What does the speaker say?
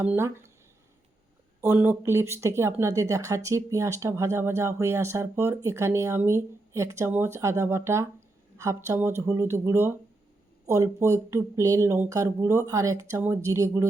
না, অন্য ক্লিপস থেকে আপনাদের দেখাচ্ছি। পেঁয়াজটা ভাজা ভাজা হয়ে আসার পর এখানে আমি 1 চামচ আদা বাটা, হাফ চামচ হলুদ গুঁড়ো, অল্প একটু প্লেন লঙ্কার গুঁড়ো আর 1 চামচ জিরে গুঁড়ো।